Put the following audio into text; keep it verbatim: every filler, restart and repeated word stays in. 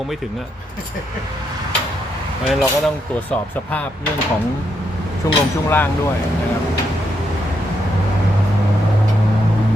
งไม่ถึงอะ เพราะฉะนั้นเราก็ต้องตรวจสอบสภาพเรื่องของ ช่วงลงช่วงล่างด้วยนะครับ